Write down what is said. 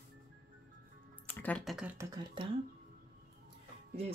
Karta, karta, karta. Gdzie jest?